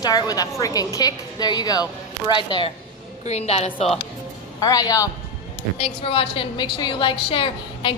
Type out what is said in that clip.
Start with a freaking kick. There you go. Right there. Green dinosaur. All right, y'all. Thanks for watching. Make sure you like, share, and